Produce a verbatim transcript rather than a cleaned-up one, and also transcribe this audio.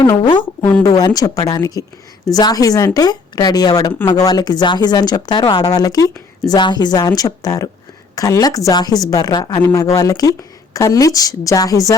నువ్వు ఉండు అని చెప్పడానికి. జాహిజ్ అంటే రెడీ అవ్వడం. మగవాళ్ళకి జాహిజ్ అని చెప్తారు, ఆడవాళ్ళకి జాహిజా అని చెప్తారు. కల్లక్ జాహిజ్ బర్రా అని మగవాళ్ళకి, కల్లిచ్ జాహిజా.